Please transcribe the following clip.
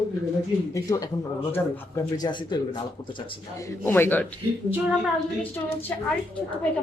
একটু এখন রোজার ভাব গাম্ভীর্যে আছি তো, এগুলো নিয়ে আলাপ করতে চাচ্ছি না। ও মাই গড। চলুন আমরা আরেকজনের কাছে চলে যাচ্ছি। আরেক ছোট্ট ভাইকে।